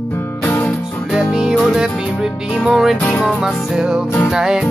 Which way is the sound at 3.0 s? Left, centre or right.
Left.